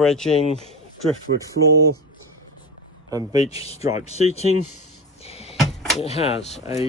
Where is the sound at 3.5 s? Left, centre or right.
Left.